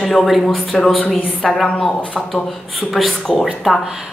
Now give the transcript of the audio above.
Ce li ho, ve li mostrerò su Instagram, ho fatto super scorta.